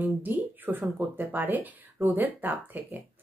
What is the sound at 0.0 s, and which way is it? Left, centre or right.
A woman's voice, right.